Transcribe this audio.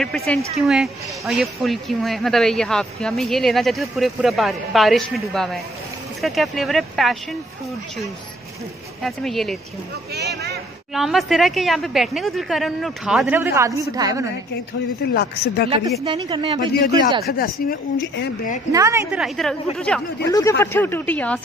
100% क्यों है और ये फुल क्यों है, मतलब ये हाफ क्यों है? मैं ये लेना चाहती हूँ तो पूरे पूरा बारिश में डूबा हुआ है। इसका क्या फ्लेवर है? Passion fruit juice. यहाँ से मैं ये लेती हूँ। गुलाम तेरा क्या यहाँ पे बैठने को दिल कर रहा है? उन्होंने उठा देना, वो आदमी उठाया उन्होंने। कहीं थोड़ी देर लक सीधा करिए। लक सीधा नहीं करना यहाँ पे, बिल्कुल। अख दसनी मैं ऊंज ऐ बैठ। ना ना, इधर इधर उठ जा, उल्लू के पट्टे उठ उठ यहाँ।